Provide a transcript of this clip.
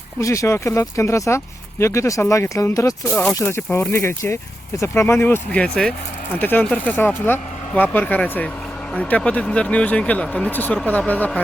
कृषी सेवा केंद्राचा योग्य ते सल्ला घेतल्यानंतरच औषधाची फवारणी घ्यायची आहे, त्याचं प्रमाण व्यवस्थित घ्यायचं आहे आणि त्याच्यानंतर त्याचा आपल्याला वापर करायचा आहे. आणि त्या पद्धतीने जर नियोजन केलं तर निश्चित स्वरूपात आपल्याला फायदा.